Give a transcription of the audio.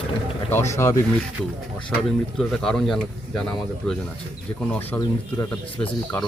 একটা অস্বাভাবিক মৃত্যু, অস্বাভাবিক মৃত্যুর একটা কারণ জানা জানা আমাদের প্রয়োজন আছে। যে কোনো অস্বাভাবিক মৃত্যুর একটা স্পেসিফিক কারণ।